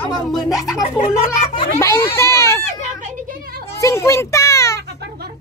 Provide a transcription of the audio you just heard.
Awan mo na, 10 lang. 20. 50.